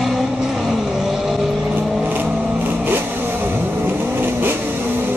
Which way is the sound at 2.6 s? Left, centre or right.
Right.